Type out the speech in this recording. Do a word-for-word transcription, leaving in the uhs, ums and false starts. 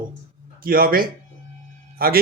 কি হবে? আগে।